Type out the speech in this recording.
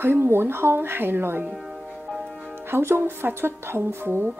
佢滿腔係淚，口中發出痛苦。